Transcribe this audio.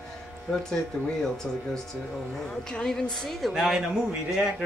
Rotate the wheel till it goes to Old Navy. I can't even see the wheel. Now in a movie, the actor.